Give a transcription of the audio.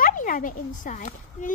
Bunny rabbit inside.